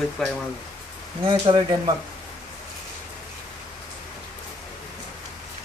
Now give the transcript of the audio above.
पाय माझा. नाही चालेल डेन्मार्क.